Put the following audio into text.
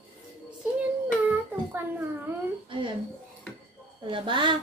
Sino matong ka na? Ayan. Talaba.